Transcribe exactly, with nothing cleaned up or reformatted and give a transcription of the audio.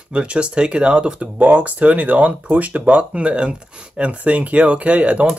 will just take it out of the box, turn it on, push the button and, and think, yeah, okay, I don't